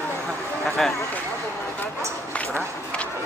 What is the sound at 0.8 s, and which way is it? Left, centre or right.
Speech, centre.